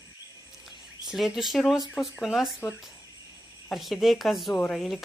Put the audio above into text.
Следующий распуск у нас вот орхидейка Зора или